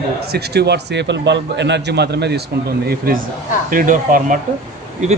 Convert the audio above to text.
60 watt CFL bulb energy మాత్రమే తీసుకుంటుంది ఈ fridge. 3 door format ఇవి.